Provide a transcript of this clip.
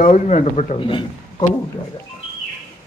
എല്ലാവരും വേണ്ടപ്പെട്ടവരാണ്, ഒക്കെ കൂട്ടുകാരാണ്.